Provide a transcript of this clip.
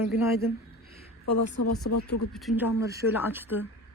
Günaydın. Valla sabah sabah Turgut bütün camları şöyle açtı.